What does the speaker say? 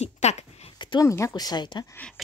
Так, кто меня кусает, а?